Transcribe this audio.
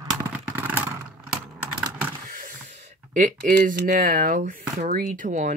It is now 3-1.